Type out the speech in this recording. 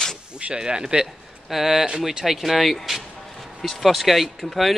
We'll show you that in a bit. And we're taking out this Fosgate component.